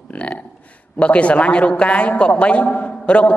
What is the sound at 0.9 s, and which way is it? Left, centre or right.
A man's voice, left.